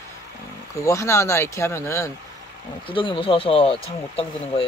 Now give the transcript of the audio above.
그거 하나하나 이렇게 하면은 구덩이 무서워서 장 못 담그는 거예요.